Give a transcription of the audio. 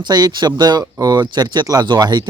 एक शब्द चर्चेतला जो आहे.